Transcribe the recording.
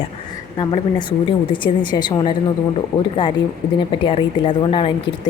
നമ്മൾ പിന്നെ സൂര്യൻ ഉദിച്ചതിന് ശേഷം ഉണരുന്നത് കൊണ്ട് ഒരു കാര്യവും ഇതിനെപ്പറ്റി അറിയത്തില്ല. അതുകൊണ്ടാണ് എനിക്കൊരു.